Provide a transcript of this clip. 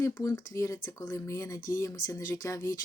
Пункт віри – це коли ми надіємося на життя вічне.